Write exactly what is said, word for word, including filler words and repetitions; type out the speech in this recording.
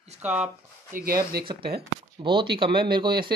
इसका आप ये गैप देख सकते हैं, बहुत ही कम है। मेरे को ऐसे।